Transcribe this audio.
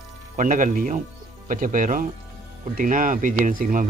கொண்டக்கடலையும் பச்சை பயிரும் கொடுத்தீங்கன்னா பீஜியன் சீக்கிரமாக.